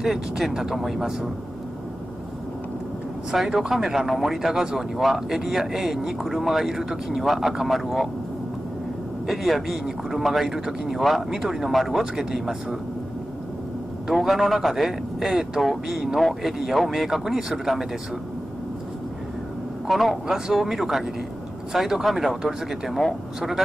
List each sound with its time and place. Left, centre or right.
0.0 s speech: centre
3.5 s speech: centre
9.3 s speech: centre
14.1 s speech: centre
19.9 s speech: centre